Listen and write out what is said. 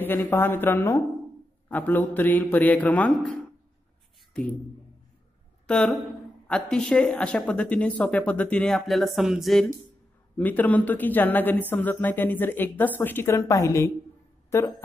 ठिकाणी पहा मित्रांनो, आपलं उत्तर येईल पर्याय क्रमांक 3. तर अतिशय अशा पद्धतीने सोप्या पद्धतीने आपल्याला समजेल. मी तर म्हणतो की ज्यांना गणित समजत नाही त्यांनी जर एकदा स्पष्टीकरण पाहिले तर.